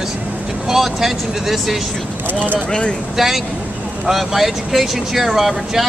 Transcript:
To call attention to this issue. I want to thank my education chair, Robert Jackson.